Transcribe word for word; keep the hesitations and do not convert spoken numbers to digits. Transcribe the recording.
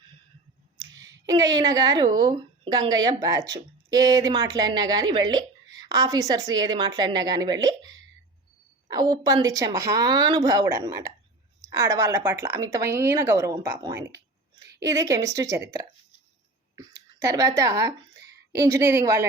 ఇంకా ఈయన గారు గంగయ్య బ్యాచ్. ఏది మాట్లాడినా కానీ వెళ్ళి, ఆఫీసర్స్ ఏది మాట్లాడినా కానీ వెళ్ళి ఉప్పందిచ్చే మహానుభావుడు అనమాట. ఆడవాళ్ళ పట్ల అమితమైన గౌరవం పాపం ఆయనకి. ఇది కెమిస్ట్రీ చరిత్ర. తర్వాత ఇంజనీరింగ్ వాళ్ళ.